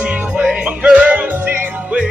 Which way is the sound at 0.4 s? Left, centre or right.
Centre.